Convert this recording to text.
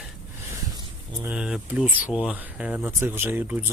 Плюс, що на цих вже йдуть.